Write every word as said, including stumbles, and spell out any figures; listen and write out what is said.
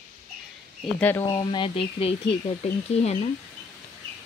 इधर वो मैं देख रही थी, इधर टंकी है ना।